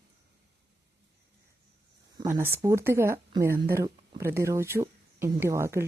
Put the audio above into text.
మనస్ఫూర్తిగా మీరందరూ ప్రతిరోజు ఇంటి వాకిలి.